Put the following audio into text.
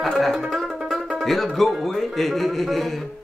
It'll go away.